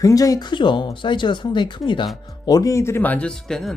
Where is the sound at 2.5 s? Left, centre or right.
Left.